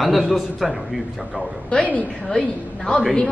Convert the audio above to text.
男人都是占有欲比较高的。所以你可以，然后你另。